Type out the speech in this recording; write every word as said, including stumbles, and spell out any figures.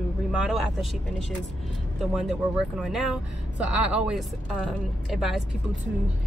Remodel after she finishes the one that we're working on now. So I always um, advise people to